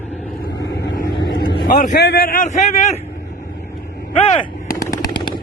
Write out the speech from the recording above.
Arxaya ver, arxaya ver. Hey!